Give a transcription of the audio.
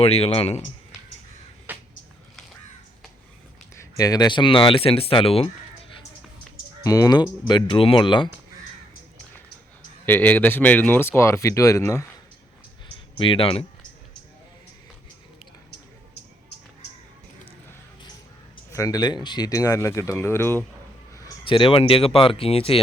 വഴികളാണ്. ഏകദേശം 4 സെൻറ്റ് സ്ഥലവും 3 ബെഡ്റൂമുള്ള ഏകദേശം 700 സ്ക്വയർ ഫീറ്റ് വരുന്ന വീടാണ്. ഫ്രണ്ടിൽ ഷീറ്റും കാര്യങ്ങളൊക്കെ ഇട്ടിട്ടുണ്ട്. ഒരു ചെറിയ വണ്ടിയൊക്കെ പാർക്കിങ് ചെയ്യാൻ.